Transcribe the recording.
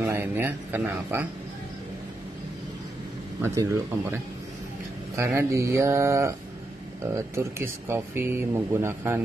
Lainnya. Kenapa? Mati dulu kompornya. Karena dia Turkish coffee menggunakan